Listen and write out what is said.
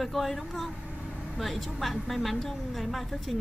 Cô ấy đúng không? Vậy chúc bạn may mắn trong cái bài thuyết trình.